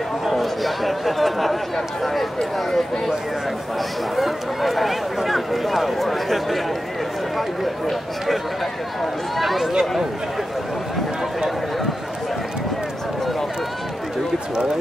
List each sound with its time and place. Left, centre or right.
0.3 s a sound: centre
4.2 s speech: centre
9.4 s speech: centre
9.7 s speech: centre